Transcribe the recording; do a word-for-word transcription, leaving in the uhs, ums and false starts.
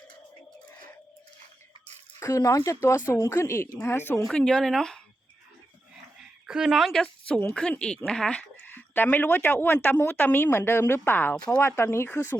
คือน้องจะตัวสูงขึ้นอีกนะคะ สูงขึ้นเยอะเลยเนาะ คือน้องจะสูงขึ้นอีกนะคะ แต่ไม่รู้ว่าจะอ้วนตะมุตะมิเหมือนเดิมหรือเปล่า เพราะว่าตอนนี้คือสูง